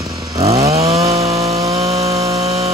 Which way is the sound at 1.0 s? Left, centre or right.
Centre.